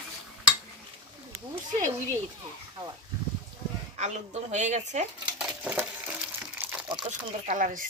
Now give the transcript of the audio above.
গুছে উড়েই খাওয়ার। আলুর দম হয়ে গেছে, কত সুন্দর কালার।